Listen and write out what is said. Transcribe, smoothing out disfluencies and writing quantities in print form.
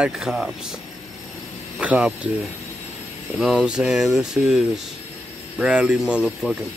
Cops Copter. You know what I'm saying? This is Bradley motherfucking